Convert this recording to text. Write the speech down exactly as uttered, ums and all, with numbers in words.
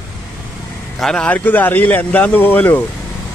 കാരണം ആർക്കും ഇത് അറിയില്ല എന്താന്ന് പോലോ.